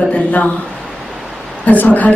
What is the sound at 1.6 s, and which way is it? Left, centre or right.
Speech, left.